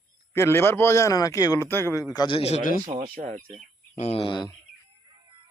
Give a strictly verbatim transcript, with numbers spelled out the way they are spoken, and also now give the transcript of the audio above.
Labour পাওয়া যায় না নাকি এগুলোতে কাজে ইসের জন্য? সমস্যা আছে। হুম।